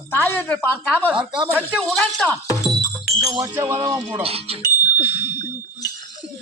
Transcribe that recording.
தாய் என்று பார்க்காமல் பார்க்காமல். கட்டி உடைத்தான். இந்த ஒச்ச உதவம் போடும்.